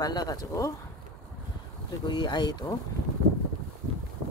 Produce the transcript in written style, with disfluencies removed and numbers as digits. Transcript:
말라가지고. 그리고 이 아이도.